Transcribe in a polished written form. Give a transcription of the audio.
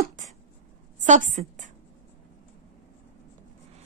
Subset.